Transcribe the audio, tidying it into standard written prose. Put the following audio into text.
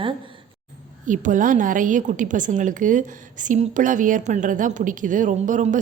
இப்போல்லாம் நிறைய குட்டி பசங்களுக்கு சிம்பிளாக வியர் பண்ணுறது தான் பிடிக்குது. ரொம்ப ரொம்ப.